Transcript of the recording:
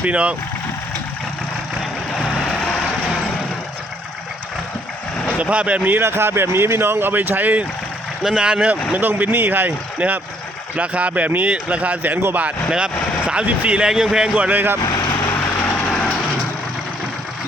พี่น้อง สภาพแบบนี้ราคาแบบนี้พี่น้องเอาไปใช้ นานๆนะครับไม่ต้องเป็นหนี้ใครนะครับ ราคาแบบนี้ราคาแสนกว่าบาทนะครับ34แรงยังแพงกว่าเลยครับ